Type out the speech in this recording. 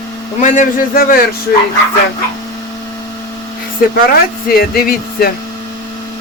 У мене вже завершується сепарація. Дивіться.